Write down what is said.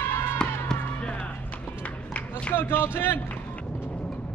Yeah. Let's go, Dalton.